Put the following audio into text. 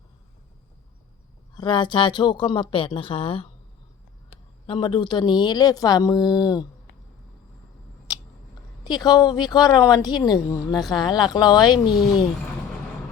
ราชาโชคก็มา8นะคะ เรามาดูตัวนี้เลขฝ่ามือ ที่เขาวิเคราะห์รางวัลที่1นะคะ หลักร้อยมี